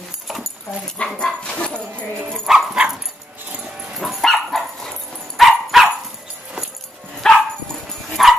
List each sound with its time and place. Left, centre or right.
0.9 s dog: centre
2.4 s speech: centre
3.6 s dog: centre
4.0 s dog: centre
7.2 s dog: centre
8.2 s dog: centre